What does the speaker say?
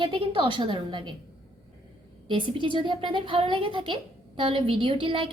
খেতে কিন্তু অসাধারণ লাগে। রেসিপিটি যদি আপনাদের ভালো লেগে থাকে তাহলে ভিডিওটি লাইক।